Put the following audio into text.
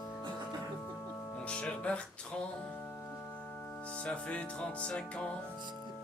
Mon cher Bertrand, ça fait 35 ans.